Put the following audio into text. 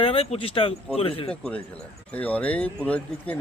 জায়গায় প্রতিষ্ঠা করেছিলেন। সেই অরেই পুরোহিতদিকে।